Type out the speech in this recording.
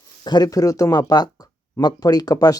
ખરીફ ઋતુમાં પાક મગફળી, કપાસ.